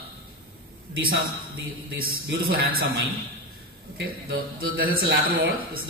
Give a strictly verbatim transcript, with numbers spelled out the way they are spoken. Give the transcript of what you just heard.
These are the, these beautiful hands are mine. Okay, the, the, that is the lateral wall. This is